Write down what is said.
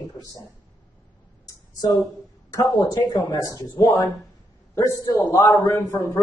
So a couple of take-home messages. One, there's still a lot of room for improvement.